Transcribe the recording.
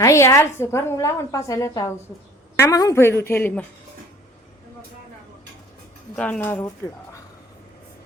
હા, એ હાલશે. ઘરનું લાવો ને, પાછા લેતા આવશું. આમાં શું ભર્યું થેલીમાં? ગાના રોટલા.